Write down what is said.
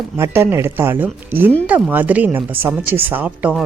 Mutton எடுத்தாலும் இந்த மாதிரி நம்ம சமைச்சு சாப்பிட்டோம்.